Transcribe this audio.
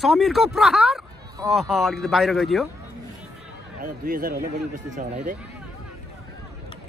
समीरको प्रहार, अलिकति बाहिर गइदियो। आज 2000 भन्दा बढी उपस्थित छ होला है।